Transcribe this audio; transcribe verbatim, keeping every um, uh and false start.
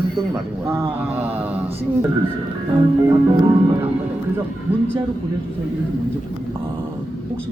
똥이 맞은 거야. 아. 친구도 있어요. 나, 나 모르는 거야, 안 받아. 그래서 문자로 보내주세요. 이렇게 먼저 보내요. 아. 혹시.